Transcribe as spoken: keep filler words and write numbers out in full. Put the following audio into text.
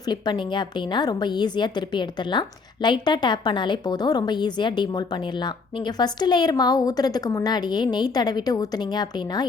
Flip பண்ணிங்க அப்படின்னா ரொம்ப ஈஸியாக திருப்பி எடுத்துடலாம். லைட்டாக டேப் பண்ணாலே போதும், ரொம்ப ஈஸியாக டிமோல்ட் பண்ணிடலாம். நீங்கள் ஃபஸ்ட்டு லேயர் மாவு ஊற்றுறதுக்கு முன்னாடியே நெய் தடவிட்டு ஊற்றுனீங்க அப்படின்னா.